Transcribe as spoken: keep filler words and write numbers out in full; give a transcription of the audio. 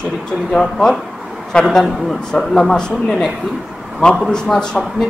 চলে যাওয়ার পর সারদা সরলা মা শুনলেন একদিন মহাপুরুষ মা স্বপ্নে।